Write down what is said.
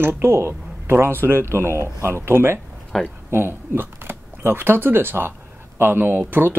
のと translate の止め、うん、が2つでさ、プロ。